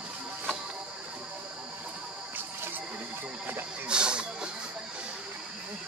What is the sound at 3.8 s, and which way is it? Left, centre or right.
Snake, right.